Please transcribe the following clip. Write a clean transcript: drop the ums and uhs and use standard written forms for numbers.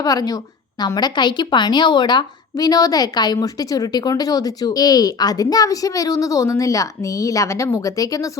പറഞ്ഞു. നമ്മുടെ കൈക്ക് പണിയാവോടാ? വിനോദ് കൈമുഷ്ടി ചുരുട്ടിക്കൊണ്ട് ചോദിച്ചു. ഏയ്, അതിന്റെ ആവശ്യം വരുമെന്ന് തോന്നുന്നില്ല. നീ ലവന്റെ മുഖത്തേക്കൊന്ന്.